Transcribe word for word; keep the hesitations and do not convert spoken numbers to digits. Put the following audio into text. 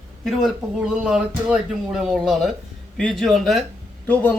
ഇത്തിരി വലിപ്പം കൂടുതലാണ്, ഇത്തിരി റേറ്റും കൂടിയ മോഡലാണ്. P ജിയോന്റെ to.